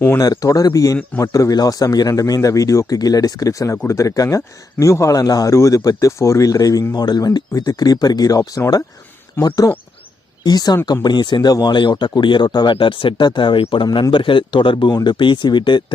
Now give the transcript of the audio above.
Owner தொடர்பு எண் மற்றும் விலாசம் இரண்டுமே இந்த வீடியோக்கு கீழே டிஸ்கிரிப்ஷனில் கொடுத்துருக்காங்க. நியூ ஹாலண்டில் 6010 4 wheel driving model வண்டி வித் கிரீப்பர் கீர் ஆப்ஷனோட மற்றும் ஈசான் கம்பெனியை சேர்ந்த வாழை ஓட்டக்கூடிய ரொட்டவேட்டர் செட்டாக தேவைப்படும் நண்பர்கள் தொடர்பு கொண்டு பேசிவிட்டு.